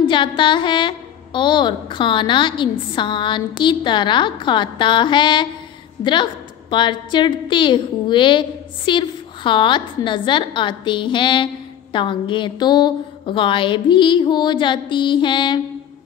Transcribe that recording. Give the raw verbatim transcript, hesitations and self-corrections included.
जाता है और खाना इंसान की तरह खाता है। दरख्त पर चढ़ते हुए सिर्फ हाथ नज़र आते हैं, टांगें तो गायब ही हो जाती हैं।